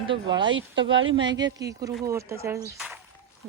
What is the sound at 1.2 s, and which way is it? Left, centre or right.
Speech, centre.